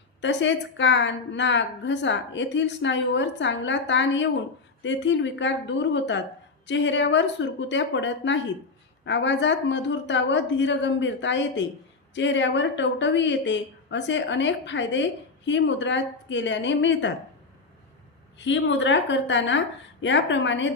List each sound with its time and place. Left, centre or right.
0.2 s a woman's voice: left
18.3 s a woman's voice: left